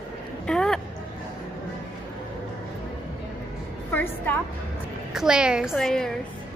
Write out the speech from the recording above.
First stop, Claire's. Claire's.